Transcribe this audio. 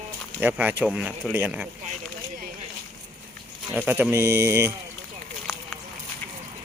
เดี๋ยวพาชมนะทุเรียนนะครับ แล้วก็จะมี